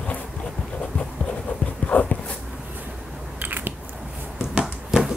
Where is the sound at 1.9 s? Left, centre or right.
Left.